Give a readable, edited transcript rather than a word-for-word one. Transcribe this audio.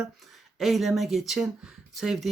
Eyleme geçin. Sevdiğiniz